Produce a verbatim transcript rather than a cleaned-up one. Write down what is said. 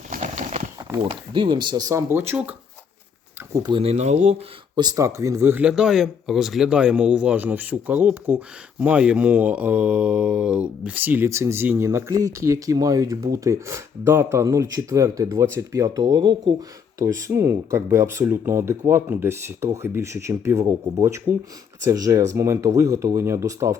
От, дивимося сам блочок, куплений на Алло. Ось так він виглядає. Розглядаємо уважно всю коробку. Маємо е, всі ліцензійні наклейки, які мають бути. Дата нуль четверте двадцять п'ятого року. Тобто, ну, как би абсолютно адекватно, десь трохи більше, ніж півроку блочку. Це вже з моменту виготовлення доставки.